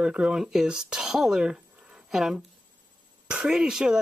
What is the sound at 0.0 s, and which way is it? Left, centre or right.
Speech, centre.